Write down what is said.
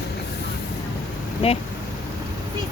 เนี่ย